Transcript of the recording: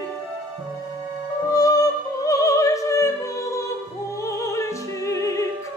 Колокольчик, колокольчик.